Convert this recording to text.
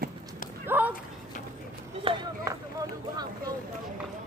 You said you don't know what the wrong.